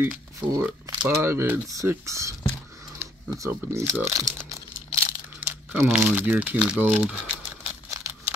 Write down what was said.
3, 4, 5, and 6. Let's open these up. Come on, Giratina Gold.